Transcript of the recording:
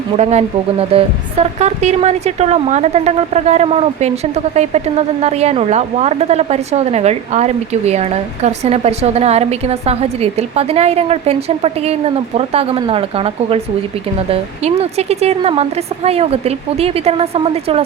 മുടങ്ങാൻ പോകുന്നത്. സർക്കാർ തീരുമാനിച്ചിട്ടുള്ള മാനദണ്ഡങ്ങൾ പ്രകാരമാണോ പെൻഷൻ തുക കൈപ്പറ്റുന്നതെന്നറിയാനുള്ള വാർഡ് തല പരിശോധനകൾ ആരംഭിക്കുകയാണ്. കർശന പരിശോധന ആരംഭിക്കുന്ന സാഹചര്യത്തിൽ പതിനായിരങ്ങൾ പെൻഷൻ പട്ടികയിൽ നിന്നും പുറത്താകുമെന്നാണ് കണക്കുകൾ സൂചിപ്പിക്കുന്നത്. ഇന്ന് ഉച്ചയ്ക്ക് ചേരുന്ന മന്ത്രിസഭാ യോഗത്തിൽ പുതിയ വിതരണം സംബന്ധിച്ചുള്ള